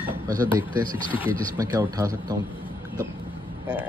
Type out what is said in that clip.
वैसे देखते हैं 60 kgs में क्या उठा सकता हूँ।